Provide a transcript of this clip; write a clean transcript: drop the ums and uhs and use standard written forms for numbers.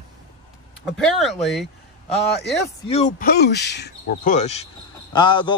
Apparently, if you push the